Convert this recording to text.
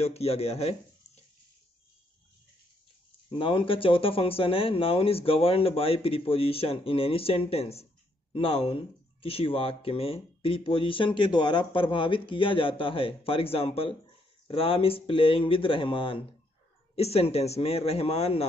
किया गया है। नाउन का चौथा फंक्शन है noun is governed by preposition in any sentence. Noun किसी वाक्य में प्रीपोजिशन के द्वारा प्रभावित किया जाता है। For example, Ram is playing with Rahman. इस सेंटेंस में रहमान।